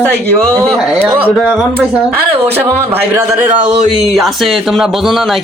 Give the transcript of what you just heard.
তাই কি ও? এই 1-2 টাকা কোন পয়সা? আরে ওসব আমার ভাই ব্রাদারেরা ওই আছে, তোমরা বোঝো না নাকি?